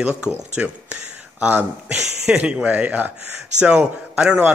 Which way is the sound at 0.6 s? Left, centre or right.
Right.